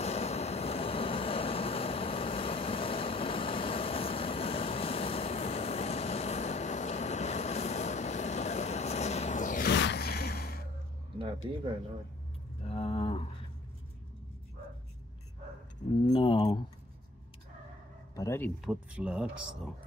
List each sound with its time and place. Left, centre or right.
0.0 s vehicle: left
9.8 s a sound: left
12.6 s a sound: left
16.1 s keys jangling: left
18.1 s music: centre
18.6 s speech: centre